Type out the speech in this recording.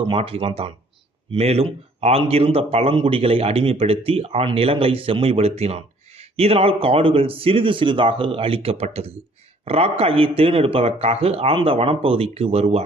மாற்றி வந்தான். மேலும் அங்கிருந்த பழங்குடிகளை அடிமைப்படுத்தி அந்நிலங்களை செம்மைப்படுத்தினான். இதனால் காடுகள் சிறிது சிறிதாக அழிக்கப்பட்டது. ராக்காயி தேனெடுப்பதற்காக அந்த வனப்பகுதிக்கு வருவார்.